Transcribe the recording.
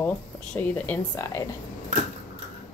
I'll show you the inside.